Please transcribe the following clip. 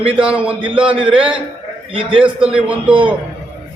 ಸಂವಿಧಾನ ಒಂದಿಲ್ಲ ಅಂದಿದ್ರೆ ಈ ದೇಶದಲ್ಲಿ ಒಂದು.